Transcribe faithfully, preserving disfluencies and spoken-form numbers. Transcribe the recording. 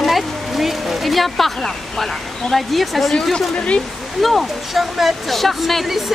Oui. Eh bien par là, voilà. On va dire, ça se situe. Chambéry? Non. Charmette. Charmette.